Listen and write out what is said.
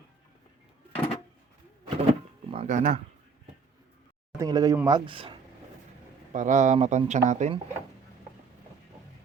Gumagana. Ating ilagay yung mags para matansya natin.